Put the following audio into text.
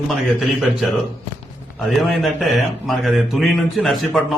మనకి తెలియపరిచారు. అదేమైందంటే మనకి అది తుని నుంచి నర్సీపట్నం.